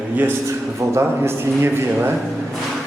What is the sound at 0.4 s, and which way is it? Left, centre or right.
A man's voice, right.